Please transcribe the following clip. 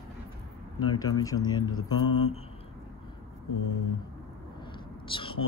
No damage on the end of the bar or